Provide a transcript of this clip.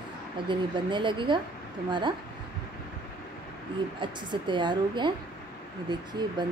अगर ये बनने लगेगा तो हमारा ये अच्छे से तैयार हो गया है। ये देखिए बन।